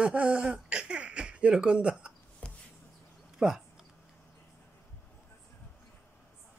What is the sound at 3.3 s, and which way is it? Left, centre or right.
Speech, centre.